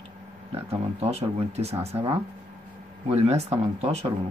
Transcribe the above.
لا 18.97، وال mass 18.5.